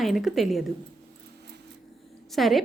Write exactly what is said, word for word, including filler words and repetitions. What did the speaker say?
ఆయనకు తెలియదు. సరే.